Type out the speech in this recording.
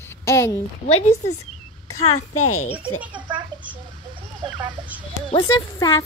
And what is this cafe? You can make a frappuccino. You can make a frappuccino. What's a